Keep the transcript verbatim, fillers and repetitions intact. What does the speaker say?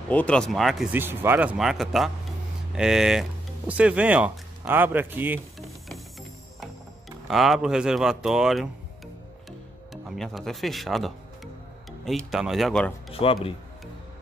Outras marcas, existem várias marcas, tá? É, você vem, ó, abre aqui, abre o reservatório. A minha tá até fechada, ó. Eita, nós, e agora? Deixa eu abrir.